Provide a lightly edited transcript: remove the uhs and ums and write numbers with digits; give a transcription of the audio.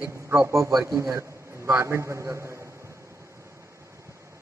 एक proper working environment बन जाता है।